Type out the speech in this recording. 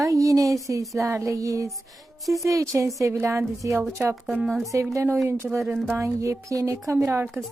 Yine sizlerleyiz. Sizler için sevilen dizi Yalı Çapkını'nın sevilen oyuncularından yepyeni kamera arkası.